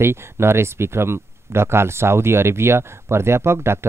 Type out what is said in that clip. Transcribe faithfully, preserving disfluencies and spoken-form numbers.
Naresh Vikram Dhakal Saudi Arabia, प्राध्यापक doctor.